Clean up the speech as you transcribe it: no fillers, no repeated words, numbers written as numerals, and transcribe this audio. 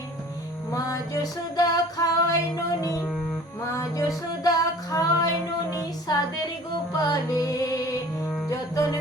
মা যশোদা খাওয়াই ননি, মা যশোদা খাওয়াই ননি সাদের গোপালে, যতন।